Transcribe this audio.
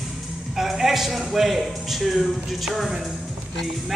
An excellent way to determine the